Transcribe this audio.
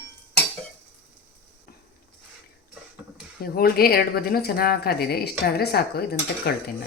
ಈ ಹೋಳಿಗೆ ಎರಡು ಬದಿನೂ ಚೆನ್ನಾಗಿ ಕಾದಿದೆ. ಇಷ್ಟಾದರೆ ಸಾಕು, ಇದನ್ನು ತೆಕ್ಕೊಳ್ತೀನಿ.